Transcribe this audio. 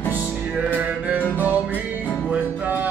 Si en el domingo está.